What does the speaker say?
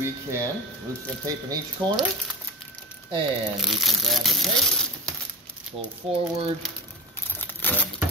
We can loosen the tape in each corner, and we can grab the tape, pull forward, grab the